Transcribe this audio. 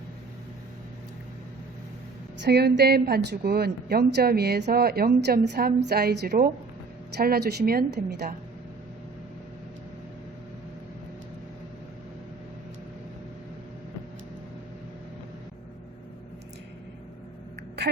성형된 반죽은 0.2에서 0.3 사이즈로 잘라주시면 됩니다.